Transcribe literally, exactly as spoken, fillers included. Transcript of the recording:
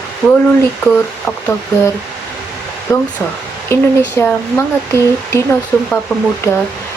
wolulikur Oktober, bangsa Indonesia mengeti Dina Sumpah Pemuda.